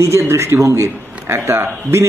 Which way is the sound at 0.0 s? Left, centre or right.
Right.